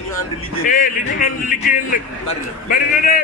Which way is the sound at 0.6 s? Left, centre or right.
Left.